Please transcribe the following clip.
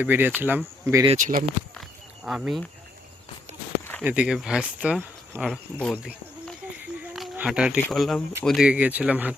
বেরিয়েছিলাম আমি, এদিকে ভাইস্তা আর বৌদি। হাঁটাহাঁটি করলাম, ওদিকে গিয়েছিলাম।